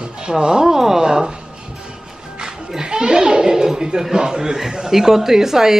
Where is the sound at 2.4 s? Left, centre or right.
Centre.